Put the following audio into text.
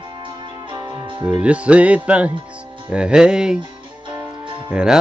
So just say thanks, hey, and